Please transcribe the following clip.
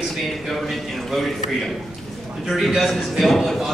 Expanded government, and eroded freedom. The Dirty Dozen is available at